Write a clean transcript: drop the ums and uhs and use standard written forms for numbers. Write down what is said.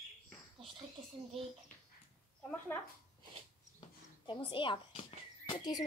Der Strick ist im Weg. Dann mach ihn ab. Der muss eh ab. Mit diesem.